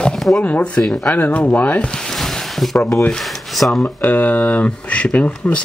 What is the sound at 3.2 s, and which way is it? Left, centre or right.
Speech, centre.